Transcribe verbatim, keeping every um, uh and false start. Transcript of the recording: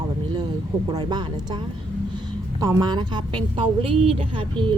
แบบนี้เลย หกร้อย บาทนะจ๊ะ ต่อมานะคะเป็นเตารีดนะคะพี่